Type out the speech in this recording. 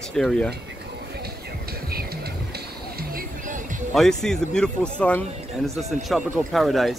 Area. All you see is the beautiful sun, and it's just in tropical paradise.